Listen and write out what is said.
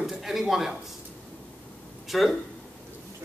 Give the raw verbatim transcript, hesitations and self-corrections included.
To anyone else. True?